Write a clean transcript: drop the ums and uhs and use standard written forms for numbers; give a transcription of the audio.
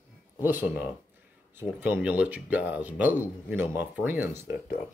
Listen, just want to come and let you guys know, you know, my friends, that